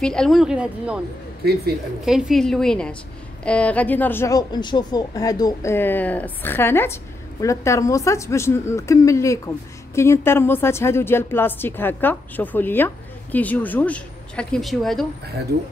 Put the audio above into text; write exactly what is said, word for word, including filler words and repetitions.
في الألوان غير هذا اللون؟ كاين فيه الألوان، كاين فيه اللوينات. آه غادي نرجعوا نشوفوا هادو آه السخانات ولا الترموسات باش نكمل لكم. كاينين الترموسات هادو ديال البلاستيك هكا، شوفوا ليا كيجيو جوج. شحال كيمشيو هادو؟ هادو.